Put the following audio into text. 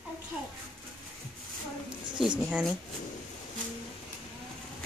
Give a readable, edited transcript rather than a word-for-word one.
Okay. Excuse me, honey.